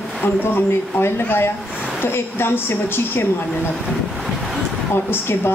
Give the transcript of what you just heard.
उनको हमने ऑयल लगाया तो एकदम से वो चीखें मारने लग पड़े और उसके बाद।